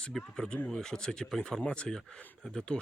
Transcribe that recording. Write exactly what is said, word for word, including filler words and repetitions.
Собі попридумали, що це типу інформація для того,